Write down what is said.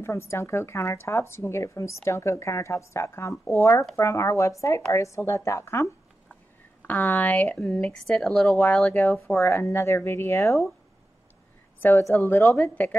From Stone Coat Countertops. You can get it from stonecoatcountertops.com or from our website, artisttildeath.com. I mixed it a little while ago for another video, so it's a little bit thicker.